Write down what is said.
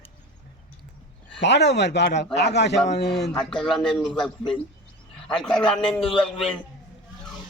పాడవు మరి, పాడవు ఆకాశవాణి. అక్కడ ఎందుకు చచ్చిపోయింది? అక్కడ ఎందుకు చచ్చిపోయింది?